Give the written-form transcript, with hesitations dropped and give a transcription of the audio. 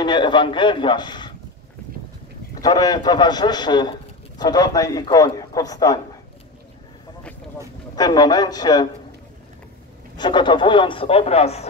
Ewangeliarz, który towarzyszy cudownej ikonie. Powstańmy. W tym momencie, przygotowując obraz